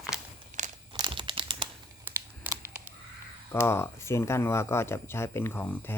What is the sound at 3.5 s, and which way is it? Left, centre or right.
Speech, centre.